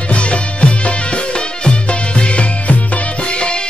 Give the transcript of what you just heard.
(no speech)